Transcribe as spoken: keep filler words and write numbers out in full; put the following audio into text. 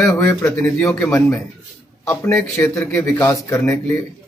हुए प्रतिनिधियों के मन में अपने क्षेत्र के विकास करने के लिए।